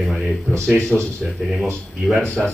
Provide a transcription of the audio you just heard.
Tema de procesos, o sea, tenemos diversas